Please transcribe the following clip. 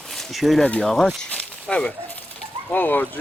Şöyle bir ağaç. Evet. Ağacı.